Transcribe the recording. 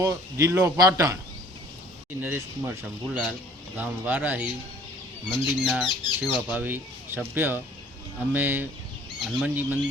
જિલ્લો પાટણ. નરેશકુમાર શંભુલાલ, ગામ વારાહી, મંદિરના સેવાભાવી સભ્ય. અમે હનુમાનજી મંદિર.